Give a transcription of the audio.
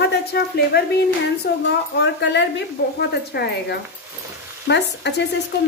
बहुत अच्छा फ्लेवर भी इन्हेंस होगा और कलर भी बहुत अच्छा आएगा। बस अच्छे से इसको।